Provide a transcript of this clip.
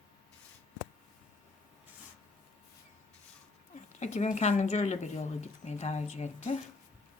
Rakibim kendince öyle bir yola gitmeyi tercih etti.